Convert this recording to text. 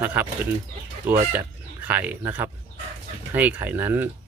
นะครับ เป็นตัวจัดไข่นะครับ ให้ไข่นั้น